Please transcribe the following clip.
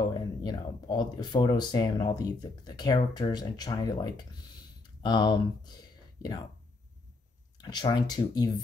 And, you know, all the PhotoSam and all the characters, and trying to like, you know, trying to